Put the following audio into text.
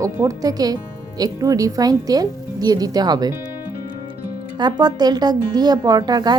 ওপর থেকে একটু রিফাইন তেল দিয়ে দিতে হবে। তারপর তেলটা দিয়ে পরোটার গায়ে